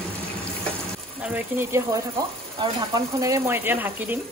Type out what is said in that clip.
আৰু এইখিনি এতিয়া হৈ থাকক আৰু ঢাকনখনেৰে মই এতিয়া ঢাকি দিম।